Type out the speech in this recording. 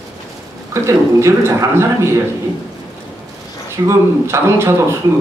그때는 운전을 잘하는 사람이 해야지. 지금 자동차도